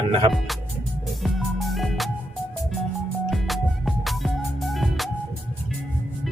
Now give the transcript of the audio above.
นะครับ